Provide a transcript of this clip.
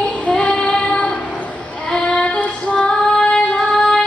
Hail at the twilight.